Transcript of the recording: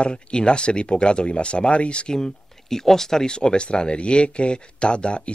I naseli po gradovima samarijskim i ostali s ove strane rijeke tada i.